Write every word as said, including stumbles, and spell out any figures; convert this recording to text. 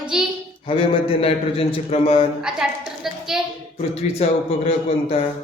जी. हवेमध्ये नायट्रोजनचे प्रमाण? अठ्याहत्तर टक्के. पृथ्वीचा उपग्रह कोणता?